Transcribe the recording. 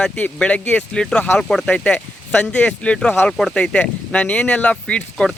ಬೆಳಗ್ಗೆ ಎಷ್ಟು ಲೀಟ್ರು ಹಾಲು ಕೊಡ್ತೈತೆ, ಸಂಜೆ ಎಷ್ಟು ಲೀಟ್ರು ಹಾಲು ಕೊಡ್ತೈತೆ, ನಾನು ಏನೆಲ್ಲ ಫೀಡ್ಸ್ ಕೊಡ್ತಾ.